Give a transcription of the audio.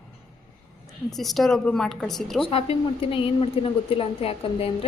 ನನ್ನ ಸಿಸ್ಟರ್ ಒಬ್ಬರು ಮಾಡಿ ಕಳಿಸಿದ್ರು. ಶಾಪಿಂಗ್ ಮಾಡ್ತೀನ ಏನು ಮಾಡ್ತೀನೋ ಗೊತ್ತಿಲ್ಲ ಅಂತ ಯಾಕಂದೆ ಅಂದರೆ.